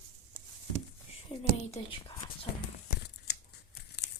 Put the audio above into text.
Şurayı da çıkartalım.